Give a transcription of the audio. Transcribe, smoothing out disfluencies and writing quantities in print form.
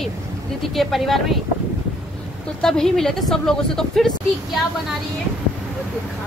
दीदी के परिवार में, तो तभी मिले थे सब लोगों से। तो फिर क्या बना रही है वो दिखा।